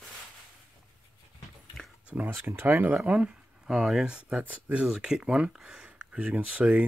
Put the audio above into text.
It's a nice container, that one. Oh yes, this is a kit one, because you can see